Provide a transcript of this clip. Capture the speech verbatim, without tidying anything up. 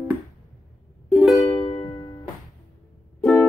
(no speech)